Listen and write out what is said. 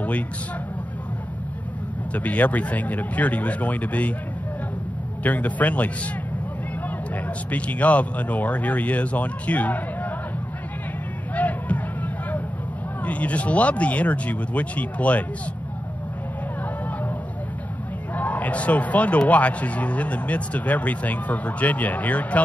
Weeks to be everything it appeared he was going to be during the friendlies. And speaking of Annor, here he is on cue. You just love the energy with which he plays. It's so fun to watch as he's in the midst of everything for Virginia. And here it comes.